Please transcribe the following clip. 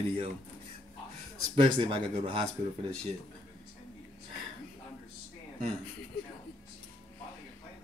Video. Especially if I gotta go to the hospital for this shit.